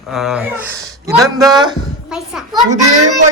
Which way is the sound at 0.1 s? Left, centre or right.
Centre.